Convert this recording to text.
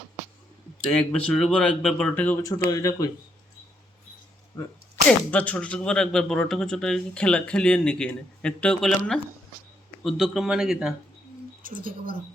তো একবার ছোট বড়, একবার বড় থেকে ছোট, এটা কই? একবার ছোট থেকে বড়, একবার বড় থেকে ছোট, খেলা খেলিয়ে নাকি এনে একটাও কইলাম না। ঊর্ধ্বক্রম মানে কি তা? ছোট থেকে বড়।